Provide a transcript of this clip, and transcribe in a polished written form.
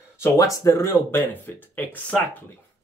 So what's the real benefit? Exactly.